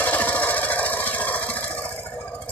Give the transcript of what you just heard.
(no speech)